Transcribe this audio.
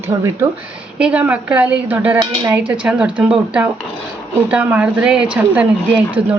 ಹೇಳ್ಬಿಟ್ಟು. ಈಗ ಮಕ್ಕಳಲ್ಲಿ ದೊಡ್ಡರಲ್ಲಿ ನೈಟ್ ಚಂದ ಹೊಟ್ಟೆ ತುಂಬ ಊಟ ಮಾಡಿದ್ರೆ ಚಂದ ನಿದ್ದೆ ಆಯ್ತದ. ನೋಡಿ.